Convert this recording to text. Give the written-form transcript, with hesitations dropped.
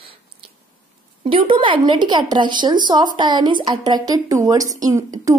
Due to magnetic attraction, soft iron is attracted towards